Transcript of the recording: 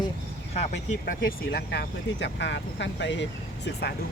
พาไปที่ประเทศศรีลังกาเพื่อที่จะพาทุกท่านไปศึกษาดู